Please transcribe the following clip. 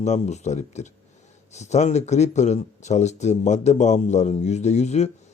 Muzdariptir. Stanley Krippner'ın çalıştığı madde bağımlılarının %100'ü.